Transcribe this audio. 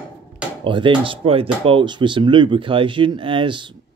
I then sprayed the bolts with some lubrication, as